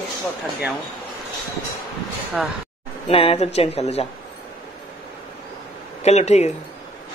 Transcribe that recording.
बहुत थक गया हूँ। हाँ नहीं नहीं, तुम चेंज कर लो, जा कर लो, ठीक है।